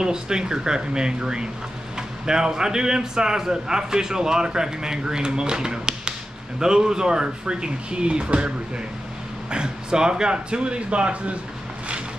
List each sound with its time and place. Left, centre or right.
0.0 s speech: centre